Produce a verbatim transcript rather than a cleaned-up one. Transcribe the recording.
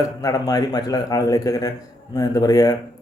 നടന്മാരും മറ്റുള്ള ആളുകളെയൊക്കെ ഇങ്ങനെ എന്താ പറയുക.